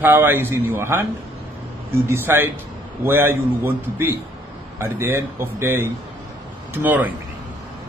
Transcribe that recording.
Power is in your hand. You decide where you want to be at the end of day tomorrow evening.